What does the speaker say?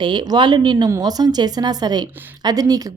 వాళ్ళు నిన్ను మోసం చేసినా సరే అది నీకు.